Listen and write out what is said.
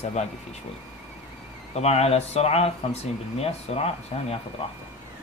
باقي فيه شوي. طبعا على السرعة 50% السرعة عشان ياخذ راحته.